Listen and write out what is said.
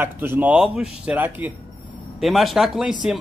Cactos novos. Será que tem mais cacto lá em cima?